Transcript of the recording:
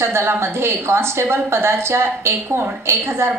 दलामध्ये कॉन्स्टेबल पदाच्या एकूण 1000.